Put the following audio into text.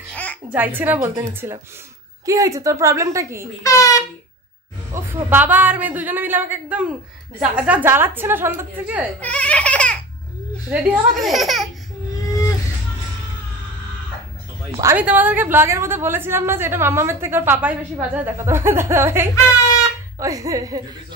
যাইছে না বলতে নিচ্ছিলাম। কি হয়েছে তোর প্রবলেমটা কি? উফ, বাবা আর মেয়ে দুজনে মিলে আমাকে একদম যা জ্বালাচ্ছে না সন্ধ্যার থেকে। রেডি হবা তুমি? আমি তোমাদেরকে ব্লগের মধ্যে বলেছিলাম না যে এটা মাম্মামের থেকে ওর পাপাই বেশি বাজায়। দেখো তোমার দাদাভাই ওই।